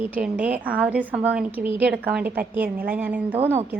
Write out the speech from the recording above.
ണ്ട്. ആ ഒരു സംഭവം എനിക്ക് വീഡിയോ എടുക്കാൻ വേണ്ടി പറ്റിയിരുന്നില്ല. ഞാൻ എന്തോ നോക്കി.